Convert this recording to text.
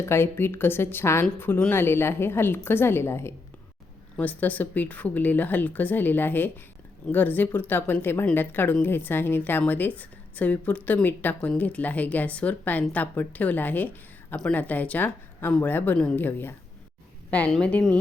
सकाळी पीठ कसं छान फुलून आलेलं आहे, हलकं झालेलं आहे. मस्त असं पीठ फुगलेलं हलकं झालेलं आहे. गरजेपुरतं आपण ते भांड्यात काढून घ्यायचं आहे आणि त्यामध्येच चवीपुरतं मीठ टाकून घेतलं आहे. गॅसवर पॅन तापत ठेवला आहे. आपण आता याच्या आंबोळ्या बनवून घेऊया. पॅनमध्ये मी